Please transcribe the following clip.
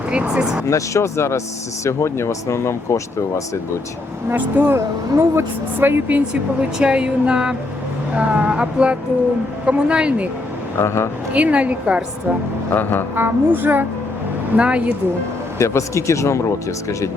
30. На що зараз сьогодні в основному кошти у вас йдуть? На что? Ну вот свою пенсию получаю на оплату коммунальных и на лекарства, а мужа на еду. А по скільки ж вам років, скажіть?